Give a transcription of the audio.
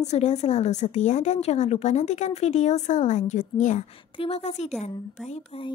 Sudah selalu setia dan jangan lupa nantikan video selanjutnya. Terima kasih dan bye-bye.